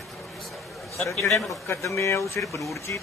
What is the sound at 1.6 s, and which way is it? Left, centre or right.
Speech, left.